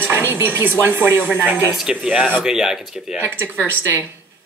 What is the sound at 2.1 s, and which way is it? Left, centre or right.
Speech, centre.